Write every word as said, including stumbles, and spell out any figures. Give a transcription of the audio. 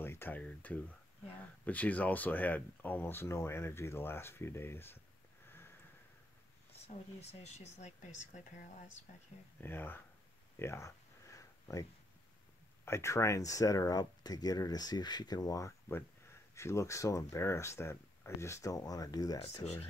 Really tired too. Yeah. But she's also had almost no energy the last few days. So what do you say? She's like basically paralyzed back here. Yeah. Yeah. Like, I try and set her up to get her to see if she can walk, but she looks so embarrassed that I just don't want to do that to So she her.